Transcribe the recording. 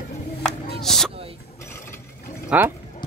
Ha?